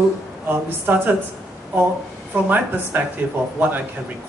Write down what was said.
We started, or from my perspective of what I can recall.